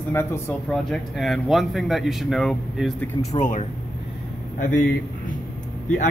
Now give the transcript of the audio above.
The Methocel project, and one thing that you should know is the controller. The